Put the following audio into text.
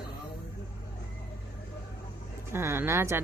น่าจะ